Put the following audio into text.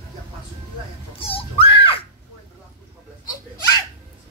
Yang masuk wilayah Provinsi Jawa Barat mulai berlaku 15 April.